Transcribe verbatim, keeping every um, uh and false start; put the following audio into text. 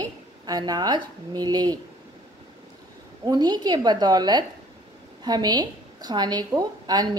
अनाज मिले। उन्हीं के बदौलत हमें खाने को अन्न।